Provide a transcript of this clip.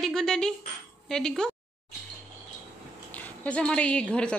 Go daddy, daddy go. वैसे हमारा ये घर।